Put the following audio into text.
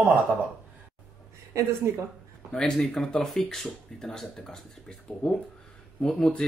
Omalla tavalla. Entäs Niko? No ensinnäkin kannattaa olla fiksu niiden asioiden kanssa, mistä puhuu. Mutta siis.